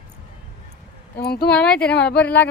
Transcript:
तर मग तुम्हाला माहिती आहे ना, मला बरं लागलं.